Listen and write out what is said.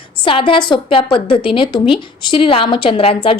साध्या सोप्या पद्धतीने तुम्ही श्रीरामचंद्रांचा.